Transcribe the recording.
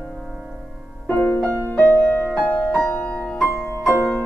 (no speech)